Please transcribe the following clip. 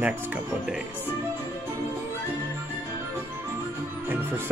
Next couple of days. And for